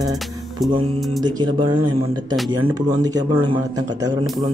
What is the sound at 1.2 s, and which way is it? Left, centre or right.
A man's voice, centre.